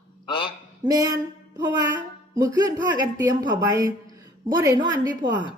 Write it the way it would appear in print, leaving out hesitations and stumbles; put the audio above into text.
ฮะ แม่น เพราะว่ามื้อคืนพากันเตรียมผ้าใบ บ่ได้นอนเด้พ่อ